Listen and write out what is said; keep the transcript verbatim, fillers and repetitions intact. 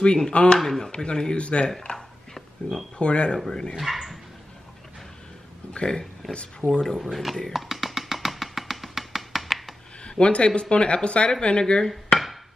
Sweetened almond milk. We're gonna use that. We're gonna pour that over in there. Okay, let's pour it over in there. One tablespoon of apple cider vinegar.